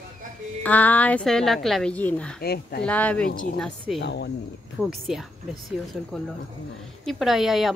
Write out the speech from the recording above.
Ah, esa es la clavellina. Esta clavellina, sí. Está bonita. Fucsia, precioso el color. Y por ahí hay